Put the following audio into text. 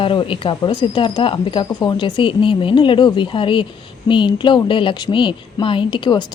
ఇక అప్పుడు సిద్ధార్థ అంబికాకు ఫోన్ చేసి, నీ మేనల్లుడు విహారీ మీ ఇంట్లో ఉండే లక్ష్మి మా ఇంటికి వస్తు.